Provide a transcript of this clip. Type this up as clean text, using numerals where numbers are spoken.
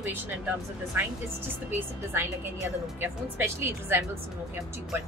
In terms of design, it's just the basic design like any other Nokia phone, especially it resembles Nokia 2.5.